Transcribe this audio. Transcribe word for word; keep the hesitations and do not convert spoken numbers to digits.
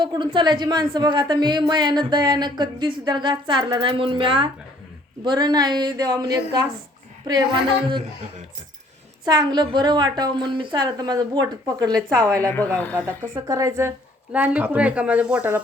पकडून चालायची माणसं बघा. आता मी मयानं दयानं कधी सुद्धा घास चारला नाही म्हणून म्या बरं नाही देवा म्हणून एक घास प्रेमानं चांगलं बरं वाटावं म्हणून मी चालत माझं बोट पकडलंय चावायला. बघावं का आता कसं करायचं? लहान लेकरू आहे का माझ्या बोटाला?